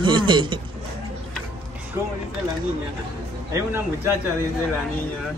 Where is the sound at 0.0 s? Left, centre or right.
Centre.